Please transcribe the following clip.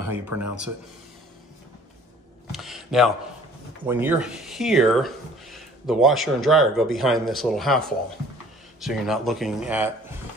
How you pronounce it. Now, when you're here, the washer and dryer go behind this little half wall. So you're not looking at.